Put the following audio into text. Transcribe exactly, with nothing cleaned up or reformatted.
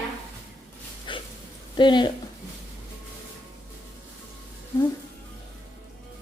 ตื่นเลยลูก